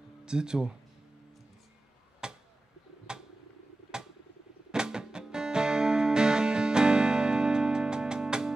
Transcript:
执着。